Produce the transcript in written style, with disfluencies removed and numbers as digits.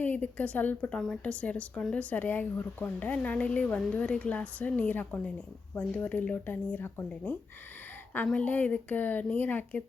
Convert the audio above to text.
ಇದಕ್ಕೆ ಸ್ವಲ್ಪ ಟೊಮೆಟೊ ಸೇರಿಸ್ಕೊಂಡು ಸರಿಯಾಗಿ ಹುರ್ಕೊಂಡೆ. ನಾನಿಲ್ಲಿ 1.5 ಗ್ಲಾಸ್ ನೀರು ಹಾಕ್ಕೊಂಡೀನಿ, 1.5 ಲೋಟ ನೀರು ಹಾಕ್ಕೊಂಡೀನಿ. ಆಮೇಲೆ ಇದಕ್ಕೆ ನೀರು ಹಾಕಿದ.